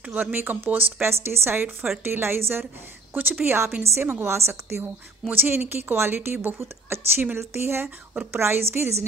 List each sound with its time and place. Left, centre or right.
0.0 s a woman's voice: right
5.3 s a woman's voice: right